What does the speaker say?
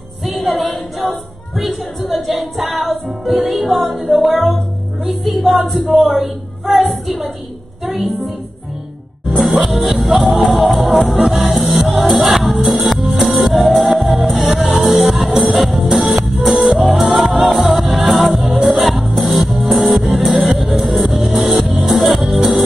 Seen an angels, preaching to the Gentiles, believe unto the world, receive unto glory. 1 Timothy 3:16.